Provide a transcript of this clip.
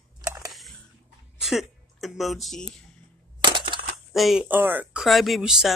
Emoji. They are Crybaby.